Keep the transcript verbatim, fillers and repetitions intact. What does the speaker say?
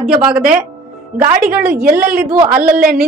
ಸಾಧ್ಯವಾಗದೆ ಗಾಡಿಗಳು ಎಲ್ಲೆಲ್ಲಿದ್ವು ಅಲ್ಲಲ್ಲೇ.